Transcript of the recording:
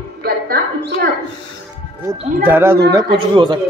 गत्ता इत्यादि। देहरादून है, कुछ भी हो सकता।